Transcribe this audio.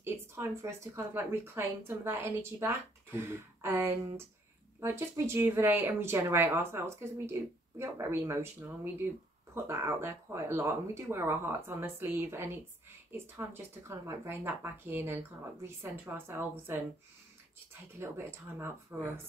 It's time for us to kind of like reclaim some of that energy back. Totally. And like just rejuvenate and regenerate ourselves, because we are very emotional and we do put that out there quite a lot, and we do wear our hearts on the sleeve, and it's time just to kind of like rein that back in and kind of like recenter ourselves and just take a little bit of time out for us.